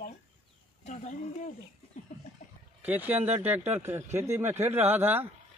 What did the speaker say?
खेत के अंदर ट्रैक्टर खेती में खेल रहा था।